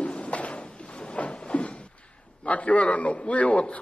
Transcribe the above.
巻き藁の上を。